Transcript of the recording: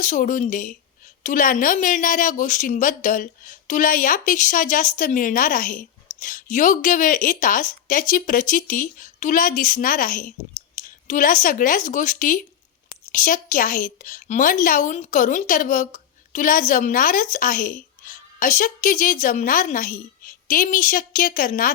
सोडून दे. तुला न मिळणाऱ्या गोष्टींबद्दल तुला यापेक्षा जास्त मिळणार आहे. योग्य वेळ येताच त्याची प्रचिती तुला दिसणार आहे. तुला सगळ्याच गोष्टी शक्य आहेत. मन लावून करून तर बघ, तुला जमणारच आहे. अशक्य जे जमणार नाही ते मी शक्य करणार.